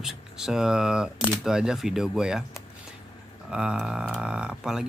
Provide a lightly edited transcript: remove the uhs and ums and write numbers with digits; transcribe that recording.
Segitu aja video gue ya. Apalagi.